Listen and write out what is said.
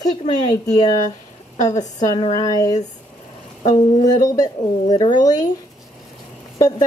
Take my idea of a sunrise a little bit literally, but